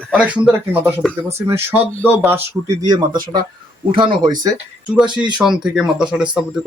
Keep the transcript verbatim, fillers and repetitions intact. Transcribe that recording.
অনেক সুন্দর একটি মাদ্রাসা দেখতে পাচ্ছি, মানে সদ্য বাঁশখুঁটি দিয়ে মাদ্রাসাটা উঠানো হয়েছে। চুরাশি সন থেকে মাদ্রাসাটা স্থাপিত।